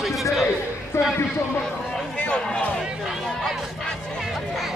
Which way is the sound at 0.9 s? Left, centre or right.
Left.